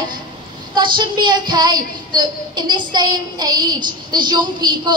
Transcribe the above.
That shouldn't be okay, that in this day and age, there's young people.